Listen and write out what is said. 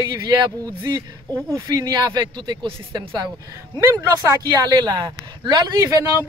Rivyè pou w di ou fini avèk tout ekosistèm sa yo. Menm dlo sa ki ale la, lè l rive nan.